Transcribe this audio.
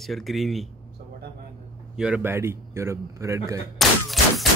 You're greeny. So what am I then? You're a baddie. You're a red guy.